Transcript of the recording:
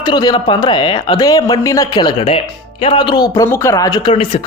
ಏನಪ್ಪಾ ಅಂದ್ರೆ, ಅದೇ ಮಣ್ಣಿನ ಕೆಳಗಡೆ ಯಾರಾದರೂ ಪ್ರಮುಖ ರಾಜಕಾರಣಿ.